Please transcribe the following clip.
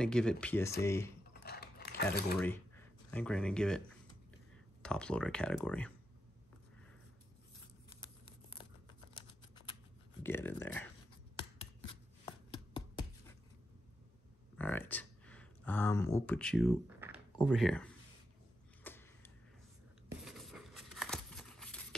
Give it PSA category. I think we're gonna give it top loader category. Get in there. All right. We'll put you over here.